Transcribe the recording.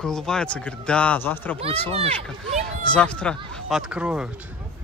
Улыбается, говорит, да, завтра будет солнышко, завтра откроют.